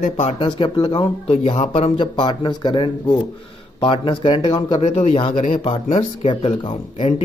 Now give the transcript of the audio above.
Partners capital account. तो यहाँ पर हम जब partners current account कर रहे थे तो यहाँ करेंगे partners capital account. Entry.